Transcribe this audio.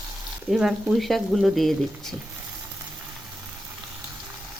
এবার পুঁই শাকগুলো দিয়ে দিচ্ছি।